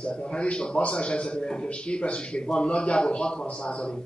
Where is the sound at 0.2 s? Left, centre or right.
Left.